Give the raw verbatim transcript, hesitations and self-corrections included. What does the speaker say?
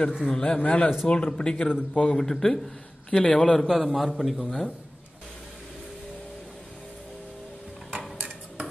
எடுத்ததுனால மேலே ஷோல்டர் பிடிக்கிறதுக்கு போக விட்டுட்டு கீழே எவ்வளோ இருக்கோ அதை மார்க் பண்ணிக்கோங்க.